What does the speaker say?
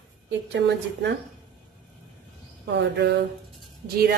1 चम्मच जितना, और जीरा।